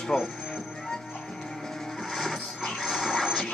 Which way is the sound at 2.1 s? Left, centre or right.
Centre.